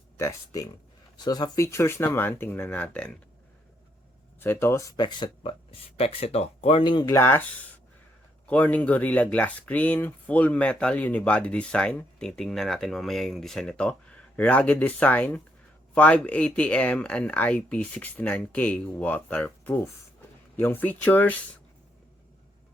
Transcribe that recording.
Testing. So sa features naman, tingnan natin. So ito, specs ito. Corning Glass, Corning Gorilla Glass Screen, full metal unibody design. Titingnan natin mamaya yung design nito. Rugged design, 5 ATM and IP69K waterproof. Yung features,